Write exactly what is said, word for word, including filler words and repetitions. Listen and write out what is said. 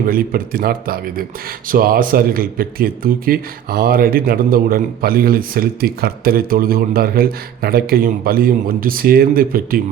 வெளிப்படுத்தினார் தாவீது. ஸோ ஆசாரியர்கள் பெட்டியை தூக்கி ஆறடி நடந்தவுடன் பலிகளை செலுத்தி கர்த்தரை தொழுது கொண்டார்கள். நடக்கையும் பலியும் ஒன்று சேர்ந்து பெட்டி.